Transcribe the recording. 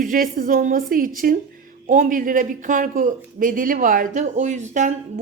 Ücretsiz olması için 11 lira bir kargo bedeli vardı. O yüzden.